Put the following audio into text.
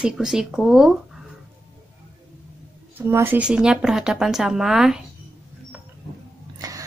Siku-siku, semua sisinya berhadapan sama.